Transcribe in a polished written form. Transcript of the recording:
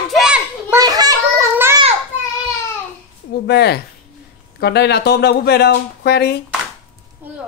Chuyện 12 phút nào. Búp bê. Còn đây là tôm đâu, búp bê đâu? Khoe đi.